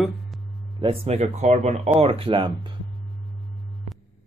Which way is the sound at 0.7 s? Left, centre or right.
Right.